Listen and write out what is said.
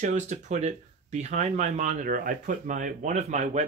Chose to put it behind my monitor. I put one of my web